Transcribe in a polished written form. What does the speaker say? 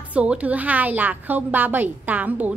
Số thứ hai là 037 84.